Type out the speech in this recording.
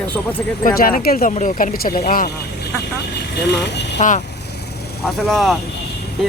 Super secretary కొంచెం వెనక్కి వెళ్తాం తమ్ముడు, కనిపించట్లేదు. ఏమా? అసలు.